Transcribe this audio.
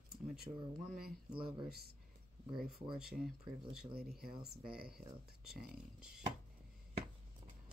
Mature woman, lovers, great fortune, privileged lady, house, bad health, change.